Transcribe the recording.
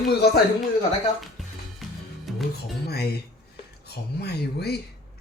มือขอใส่ถุงมือก่อนนะครับ โอ้ยของใหม่ ของใหม่เว้ย